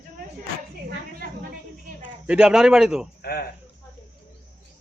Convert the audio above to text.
এটা আপনারই বাড়ি তো? হ্যাঁ।